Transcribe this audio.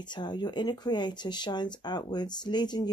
Your inner creator shines outwards, leading you.